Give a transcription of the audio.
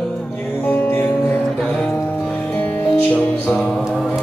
Như tiếng em đang trong gió.